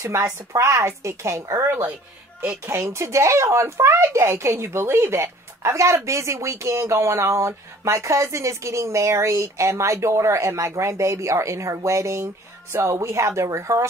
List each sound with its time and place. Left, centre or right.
0.0 s speech: right
2.6 s speech: right